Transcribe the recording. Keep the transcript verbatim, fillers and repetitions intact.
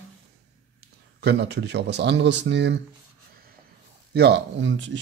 Könnt natürlich auch was anderes nehmen. Ja, und ich